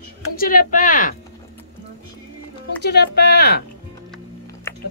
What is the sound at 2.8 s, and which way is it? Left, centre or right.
Speech, left.